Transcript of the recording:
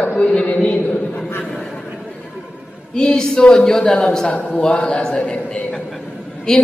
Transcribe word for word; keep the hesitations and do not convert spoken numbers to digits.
Aku ini itu. Iso nyo dalam saku agak sakete.